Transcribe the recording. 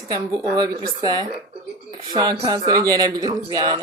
Gerçekten bu olabilirse şu an kanseri yenebiliriz yani.